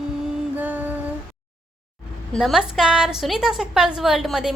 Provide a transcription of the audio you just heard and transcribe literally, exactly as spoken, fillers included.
नमस्कार, सुनीता सकपाळ's वर्ल्डमध्ये.